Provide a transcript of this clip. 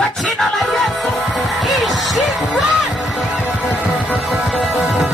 Jina la Yesu ishindwe.